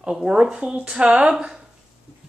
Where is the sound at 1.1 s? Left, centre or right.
Right.